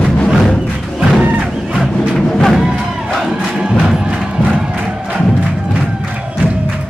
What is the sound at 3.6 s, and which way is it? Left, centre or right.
Music, centre.